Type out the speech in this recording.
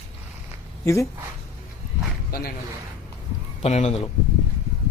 ఇది? 1200. 1200.